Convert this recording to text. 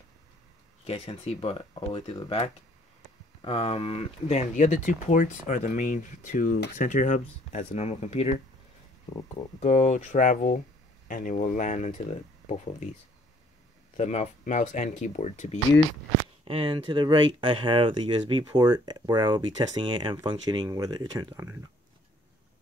You guys can see, but all the way through the back. Then the other two ports are the main two center hubs as a normal computer. It will go travel, and it will land into the both of these, the mouse and keyboard to be used. And to the right, I have the USB port where I will be testing it and functioning whether it turns on or not.